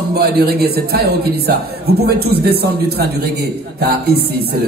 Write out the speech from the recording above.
Boy du reggae, c'est Tyro qui dit ça. Vous pouvez tous descendre du train du reggae, car ici c'est le